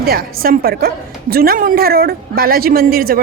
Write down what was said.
द्या. संपर्क: जुना मोंढा रोड, बालाजी मंदिर जवळ.